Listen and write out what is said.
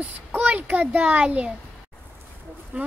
Сколько дали?